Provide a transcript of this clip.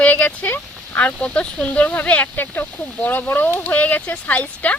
হয়ে গেছে, আর কত সুন্দরভাবে একটা একটা খুব বড় বড় হয়ে গেছে সাইজটা।